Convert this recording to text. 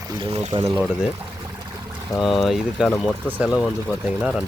Demo பேனலோடது. இதுக்கான மொத்த செலவு வந்து பார்த்திங்கன்னா.